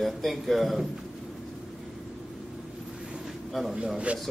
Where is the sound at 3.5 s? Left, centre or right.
Centre.